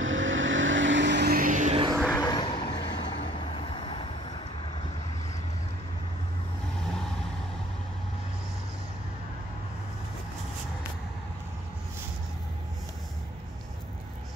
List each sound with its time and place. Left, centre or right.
0.0 s vehicle: right
2.0 s vehicle: centre